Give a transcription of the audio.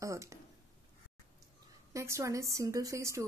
earth. Next one is single phase, two